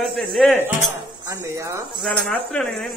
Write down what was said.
అన్నయ్య. ఇవాళ మాత్రం నేనేం.